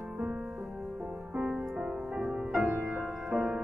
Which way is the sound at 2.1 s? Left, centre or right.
Centre.